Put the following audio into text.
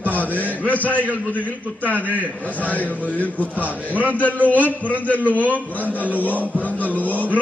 விவசாயிகள் முதுகில் குத்தாதே. விவசாயிகள் முதுகில் குத்தாதே. புறந்தள்ளுவோம், புறந்தள்ளுவோம், புறந்தள்ளுவோம், புறந்தள்ளுவோம்.